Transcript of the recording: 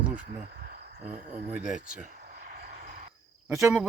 Благополучно обійдеться. На цьому.